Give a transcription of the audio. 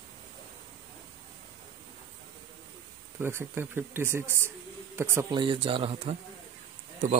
तो देख सकते हैं 56 तक सप्लाई ये जा रहा था। तो।